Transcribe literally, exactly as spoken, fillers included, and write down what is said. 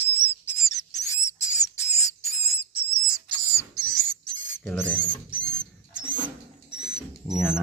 Oke lur ya. Ini anak.